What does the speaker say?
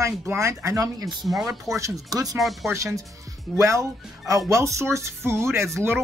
Blind. I know I'm eating smaller portions, good smaller portions, well-sourced food, as little